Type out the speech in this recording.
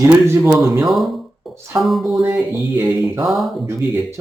1 집어넣으면 3분의 2a가 6이겠죠?